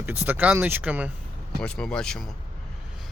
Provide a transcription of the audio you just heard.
Підстаканничками. Ось ми бачимо.